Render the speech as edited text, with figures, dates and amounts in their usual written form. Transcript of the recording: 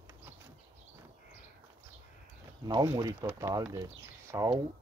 N-au murit total, deci s-au